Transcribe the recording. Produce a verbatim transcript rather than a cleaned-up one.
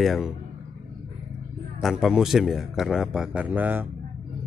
Yang tanpa musim ya. Karena apa? Karena